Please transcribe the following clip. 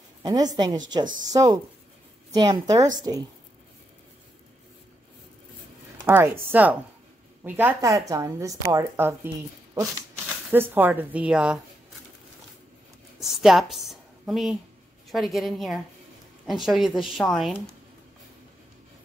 And this thing is just so damn thirsty. All right, so we got that done. This part of the, whoops, this part of the steps. Let me try to get in here and show you the shine.